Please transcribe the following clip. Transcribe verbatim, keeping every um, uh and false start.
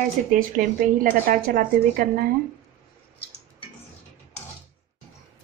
इसे तेज़ फ्लेम पे ही लगातार चलाते हुए करना है।